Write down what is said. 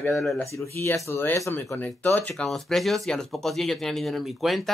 De lo de las cirugías, todo eso, me conectó, checamos precios y a los pocos días yo tenía el dinero en mi cuenta.